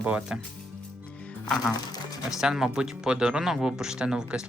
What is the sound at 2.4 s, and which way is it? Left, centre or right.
Speech, centre.